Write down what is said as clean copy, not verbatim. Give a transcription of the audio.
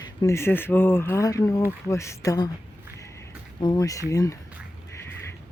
Несе свого гарного хвоста. Ось він.